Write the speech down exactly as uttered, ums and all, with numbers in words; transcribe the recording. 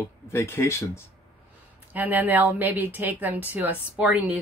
Vacations. And then they'll maybe take them to a sporting